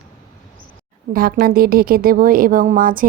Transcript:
ঢাকনা দিয়ে ঢেকে দেব এবং মাঝে।